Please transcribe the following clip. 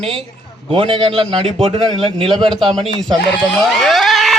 గోనెగండ్ల నడి బొడ్డున నిలబెడతామని ఈ సందర్భంగా.